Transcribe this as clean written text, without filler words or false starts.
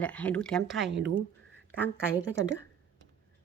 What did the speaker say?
และให้ดูแถมท้ายให้ดูทางไกลเด้อจ้ะเด้อ